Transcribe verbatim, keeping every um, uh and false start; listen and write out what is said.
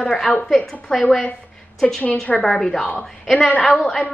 Another outfit to play with to change her Barbie doll. And then I will, I